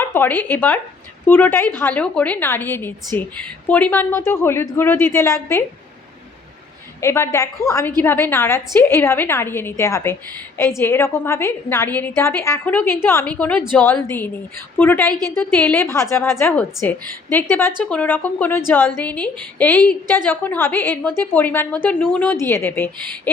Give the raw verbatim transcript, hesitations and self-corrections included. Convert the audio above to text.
পরে এবার পুরোটাই ভালো করে নাড়িয়ে নিচ্ছি। পরিমাণ মতো হলুদ গুঁড়ো দিতে লাগবে। এবার দেখো আমি কিভাবে নাড়াচ্ছি, এইভাবে নাড়িয়ে নিতে হবে। এই যে এরকমভাবে নাড়িয়ে নিতে হবে। এখনও কিন্তু আমি কোনো জল দিইনি, পুরোটাই কিন্তু তেলে ভাজা ভাজা হচ্ছে। দেখতে পাচ্ছ কোনো রকম কোনো জল দিইনি। এইটা যখন হবে এর মধ্যে পরিমাণ মতো নুনও দিয়ে দেবে।